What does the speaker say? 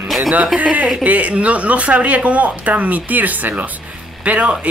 No sabría cómo transmitírselos. Pero